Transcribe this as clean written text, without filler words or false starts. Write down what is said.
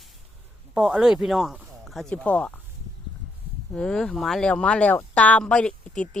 เปาะเลยพี่น้อง เขาสิพ้อ เออ มาแล้ว มาแล้ว ตามไปติด